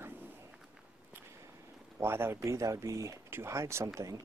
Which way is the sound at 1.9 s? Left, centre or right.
Right.